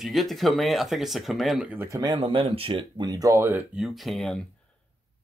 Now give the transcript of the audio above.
If you get the command, I think it's the command momentum chit, when you draw it, you can